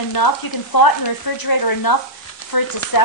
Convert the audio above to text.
Enough. You can thaw it in the refrigerator enough for it to separate.